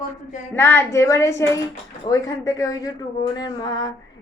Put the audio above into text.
না, যেবারে সেই ওইখান থেকে ওই যে টুকুনের মা।